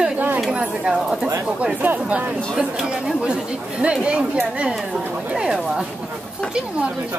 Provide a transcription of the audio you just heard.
行ってきますから、私ここで。元気やね、ご主人。ね、元気やね。嫌やわ。こっちにもあるんです。